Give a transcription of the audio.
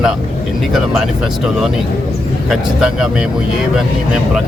ఎన్నికల మేనిఫెస్టోలోని ఖచ్చితంగా మేము ఏవన్నీ మేము.